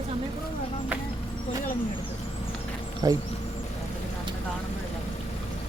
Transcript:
സമയക്കുറവ് കാരണം അങ്ങനെ തൊലി കളഞ്ഞെടുത്തു. ഹായ്. കാണുമ്പോഴല്ലേ.